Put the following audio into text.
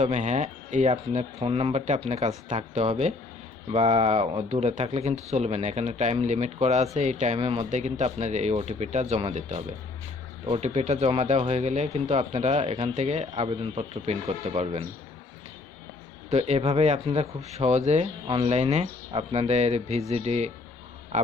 তবে হ্যাঁ, এই আপনার ফোন নাম্বারটা আপনার কাছে থাকতে হবে, বা দূরে থাকলে কিন্তু চলবে না। এখানে টাইম লিমিট করা আছে, এই টাইমের মধ্যে কিন্তু আপনার এই ওটিপিটা জমা দিতে হবে। ওটিপিটা জমা দেওয়া হয়ে গেলে কিন্তু আপনারা এখান থেকে আবেদনপত্র প্রিন্ট করতে পারবেন। তো এভাবেই আপনারা খুব সহজে অনলাইনে আপনাদের ভিজিডি।